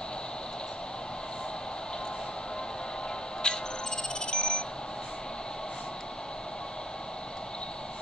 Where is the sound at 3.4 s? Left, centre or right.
Left.